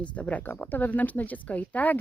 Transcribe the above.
Nic dobrego, bo to wewnętrzne dziecko i tak